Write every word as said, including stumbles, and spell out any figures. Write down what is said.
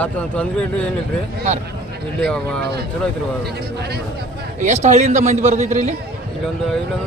ತೊಂದ್ರೆ ಇಲ್ಲ, ಏನಿಲ್ರಿ. ಹಾಂ ರೀ. ಇಲ್ಲಿ ಅವ- ಚಲೋ ಐತ್ರಿ. ಎಷ್ಟು ಹಳ್ಳಿಯಿಂದ ಮಂದಿ ಬರ್ತೈತ್ರಿ ಇಲ್ಲಿ? ಇಲ್ಲೊಂದು ಇಲ್ಲೊಂದು.